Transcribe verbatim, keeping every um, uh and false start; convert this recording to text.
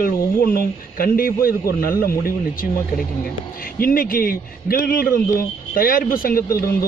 ஒவ்வொன்றும் கண்டிப்பாக இதுக்கு ஒரு நல்ல முடிவு நிச்சயமாக கிடைக்குங்க. இன்றைக்கி கில்கில் இருந்தும் தயாரிப்பு சங்கத்திலிருந்தும்.